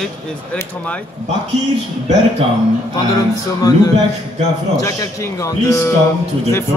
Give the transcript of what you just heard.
Is Electrumite. Bakir Berkan Pendulum and summon Lubek Gavroche. Jackal King on the Please come to the